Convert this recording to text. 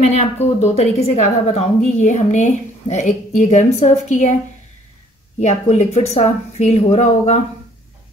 मैंने आपको दो तरीके से कहा था बताऊंगी। ये हमने एक ये गर्म सर्व किया है, ये आपको लिक्विड सा फील हो रहा होगा।